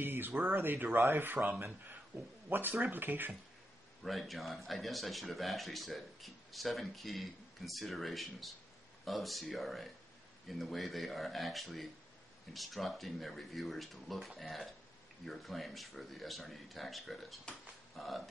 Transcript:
Keys? Where are they derived from, and what's their implication? Right, John. I guess I should have actually said 7 key considerations of CRA in the way they are actually instructing their reviewers to look at your claims for the SR&ED tax credits.